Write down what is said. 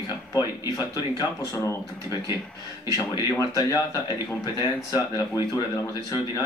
Poi i fattori in campo sono tanti, perché diciamo, il Rio Maltagliata è di competenza della pulitura e della manutenzione ordinaria.